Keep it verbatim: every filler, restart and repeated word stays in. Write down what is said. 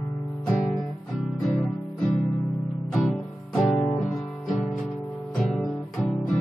(no speech)